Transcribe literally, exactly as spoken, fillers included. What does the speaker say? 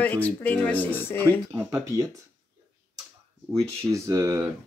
Explain what she said. Truite en papillote, which is uh,